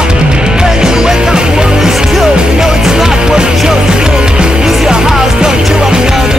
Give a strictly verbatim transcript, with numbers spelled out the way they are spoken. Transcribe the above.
When you wake up, what is true? You know it's not what you chose to do. Lose your house, don't you want another?